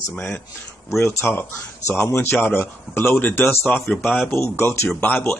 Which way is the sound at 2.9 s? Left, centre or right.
Left.